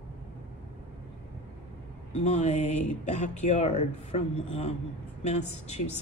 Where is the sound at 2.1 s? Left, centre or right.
Left.